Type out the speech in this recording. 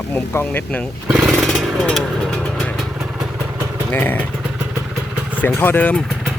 มุมกล้องนิดนึง โอ้โห แน่ เสียงท่อเดิม